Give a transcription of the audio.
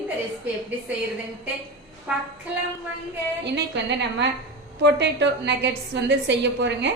இந்த ரெசிபி எப்படி செய்யறதுன்ட்டு பார்க்கலாம் வாங்க. இன்னைக்கு வந்து நம்ம பொட்டேட்டோ நகெட்ஸ் வந்து செய்ய போகிறோங்க.